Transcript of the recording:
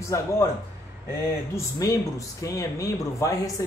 Agora, dos membros, quem é membro vai receber.